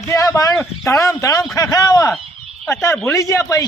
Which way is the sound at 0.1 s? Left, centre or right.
Left.